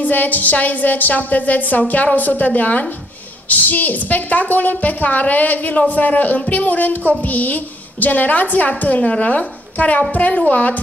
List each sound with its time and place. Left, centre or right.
0.0 s a woman's voice: left